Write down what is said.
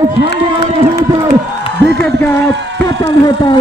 और यहाँ पर विकेट का पतन होता।